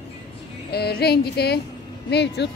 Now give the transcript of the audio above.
Rengi de mevcut.